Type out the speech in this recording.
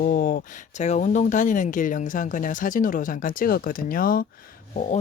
제가 운동 다니는 길 영상 그냥 사진으로 잠깐 찍었거든요.